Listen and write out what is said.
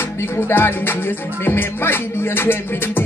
The good old days. Me remember the days when me did.